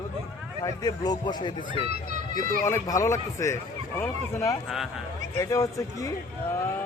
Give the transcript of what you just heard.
Side দিয়ে block বসিয়ে দিচ্ছে, কিন্তু অনেক ভালো লাগতেছে। ভালো লাগতেছে না? হ্যাঁ হ্যাঁ। এটা হচ্ছে কি?